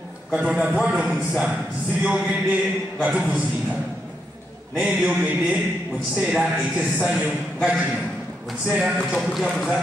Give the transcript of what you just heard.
Katonda atuwadde omukisa, sibyogedde nga tukuziika, naye mbyogedde mu kiseera eky'essanyu nga kino, mu kiseera eky'okujaguza.